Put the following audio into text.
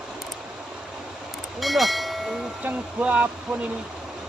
Udah, uceng babon ini.